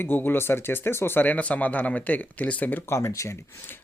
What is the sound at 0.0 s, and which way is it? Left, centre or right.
Speech, left.